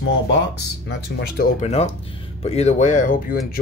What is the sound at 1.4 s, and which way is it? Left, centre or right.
Speech, centre.